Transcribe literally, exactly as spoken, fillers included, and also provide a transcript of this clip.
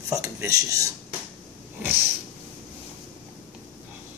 Fucking vicious.